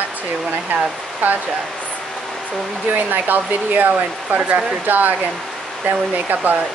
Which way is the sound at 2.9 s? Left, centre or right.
Right.